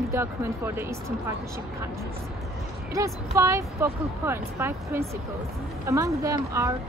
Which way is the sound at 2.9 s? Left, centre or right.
Centre.